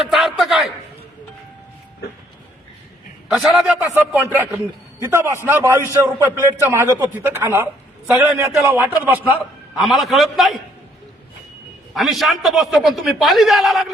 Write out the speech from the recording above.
अर्थ काय? कशाला देता सब कॉन्ट्रॅक्ट? तिथं बसणार, 2200 रुपये प्लेटच्या मागे तो तिथं खाणार, सगळ्या नेत्याला वाटत बसणार. आम्हाला कळत नाही? आम्ही शांत बसतो, पण तुम्ही पाणी द्यायला लागले.